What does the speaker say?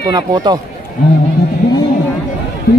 Ito na po to.